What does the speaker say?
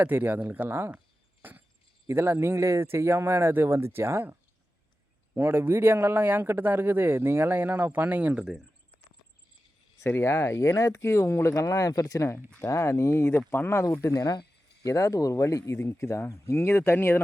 தெரியும் அதுங்களுக்கெல்லாம். இதெல்லாம் நீங்களே செய்யாமல் அது வந்துச்சா? உங்களோட வீடியோங்களெல்லாம் என்கிட்ட தான் இருக்குது. நீங்கள்லாம் என்னென்ன பண்ணீங்கன்றது சரியா? எனக்கு உங்களுக்கெல்லாம் பிரச்சனை. நீ இதை பண்ணாத விட்டுருந்தேன்னா ஏதாவது ஒரு வழி இது இங்குதான். இங்கே தண்ணி எதனா.